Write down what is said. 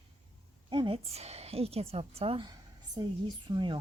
Evet, ilk etapta sevgiyi sunuyor.